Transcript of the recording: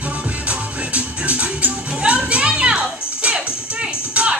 Go Daniel! 2, 3, 4.